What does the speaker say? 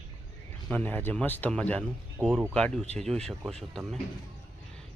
અને આજે મસ્ત મજાનું કોરું કાઢ્યું છે, જોઈ શકો છો તમે.